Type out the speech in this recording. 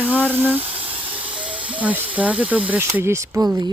Гарно. Ось так. Добре, що є полив.